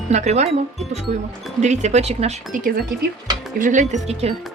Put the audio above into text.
Накриваємо і тушкуємо. Дивіться, перчик наш тільки закипів, і вже гляньте, скільки.